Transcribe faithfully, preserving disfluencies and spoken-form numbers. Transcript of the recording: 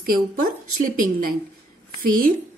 के ऊपर sleeping line, फिर।